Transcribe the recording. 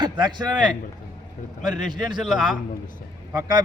తక్షణమే మరి రెసిడెన్షియల్ పక్కా.